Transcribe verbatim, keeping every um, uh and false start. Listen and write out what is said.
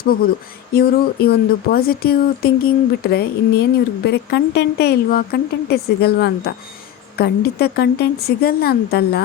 ಬಹುದು ಇವರು ಈ ಒಂದು ಪಾಸಿಟಿವ್ ಥಿಂಕಿಂಗ್ ಬಿಟ್ಟರೆ ಇನ್ನೇನು ಇವ್ರಿಗೆ ಬೇರೆ ಕಂಟೆಂಟೇ ಇಲ್ವಾ, ಕಂಟೆಂಟೇ ಸಿಗಲ್ವಾ ಅಂತ. ಖಂಡಿತ ಕಂಟೆಂಟ್ ಸಿಗಲ್ಲ ಅಂತಲ್ಲ.